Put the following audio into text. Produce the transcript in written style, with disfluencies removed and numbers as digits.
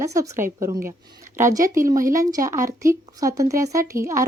Subscribe करून घ्या. राज्यातील महिलांच्या आर्थिक स्वातंत्र्यासाठी.